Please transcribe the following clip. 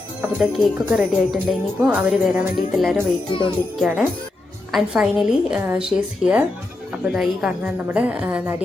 അപ്പോൾ ഇതാ കേക്കൊക്കെ റെഡി ആയിട്ടുണ്ട്. ഇനിയിപ്പോൾ അവർ വരാൻ വേണ്ടിയിട്ട് എല്ലാവരും വെയിറ്റ് ചെയ്തുകൊണ്ടിരിക്കുകയാണ്. And finally she's here. അപ്പോൾ ഇതാ ഈ കാണുന്ന നമ്മുടെ നടി.